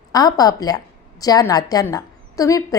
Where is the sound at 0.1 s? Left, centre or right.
Centre.